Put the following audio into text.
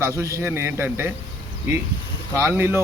Association ఏంటంటే ఈ కాలనీలో.